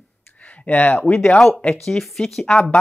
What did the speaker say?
O ideal é que fique abaixo.